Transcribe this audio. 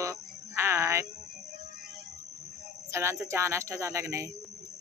हाय. सगळ्यांचा चहा नाश्ता झाला की नाही?